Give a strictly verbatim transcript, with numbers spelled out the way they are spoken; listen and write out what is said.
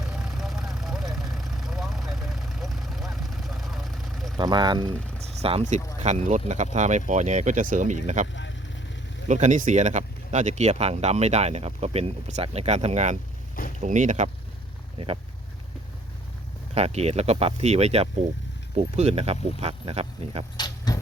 ประมาณ สามสิบ คันรถนะครับ ถ้าไม่พอยังไงก็จะเสริมอีกนะครับ รถคันนี้เสียนะครับ น่าจะเกียร์พังดัมไม่ได้นะครับ ก็เป็นอุปสรรคในการทำงาน ตรงนี้นะครับ นี่ครับ ค่าเกตแล้วก็ปรับที่ไว้จะปลูกปลูกพืชนะครับ ปลูกผักนะครับนี่ครับ